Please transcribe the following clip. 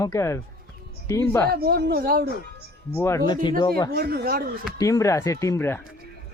શું કહેવાય, ટીંબા. બોરનું ઝાડું. બોર નથી ડોબા. બોરનું ઝાડવું છે. ટીમરા છે, ટીમરા.